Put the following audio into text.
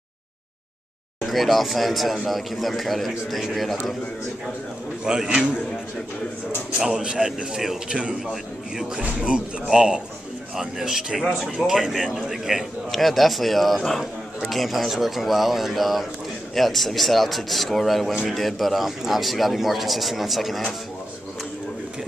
Great offense, and give them credit. They did great out there. Well, you fellows had to feel, too, that you could move the ball on this team when you came into the game. Yeah, definitely. Our game plan was working well, and yeah, we set out to score right away, and we did, but obviously got to be more consistent in that second half.